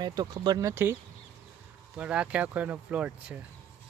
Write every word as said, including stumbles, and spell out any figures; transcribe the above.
એ તો ખબર નથી, પણ આખે આખો એનો પ્લોટ છે.